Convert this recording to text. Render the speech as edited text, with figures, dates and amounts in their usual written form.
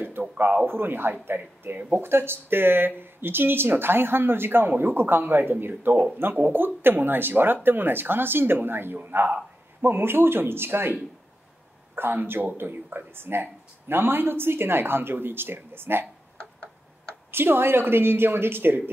とかお風呂に入ったりって、僕たちって一日の大半の時間をよく考えてみると、なんか怒ってもないし笑ってもないし悲しんでもないような、無表情に近い感情というかですね、名前のついてない感情で生きてるんですね。喜怒哀楽で人間はできてるって。